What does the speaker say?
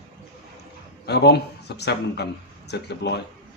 ครับผมแซ่บๆนำกันเสร็จเรียบร้อย